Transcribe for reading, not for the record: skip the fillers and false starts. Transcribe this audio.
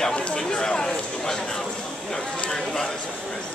Yeah, we'll figure out the when, how. You know, it's very.